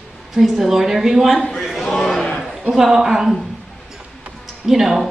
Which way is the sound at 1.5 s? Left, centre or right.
Centre.